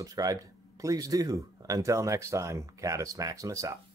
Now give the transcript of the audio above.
Subscribed, please do. Until next time, Catus Maximus out.